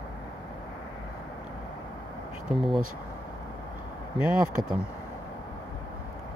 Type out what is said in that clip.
Что там у вас? Мявка там.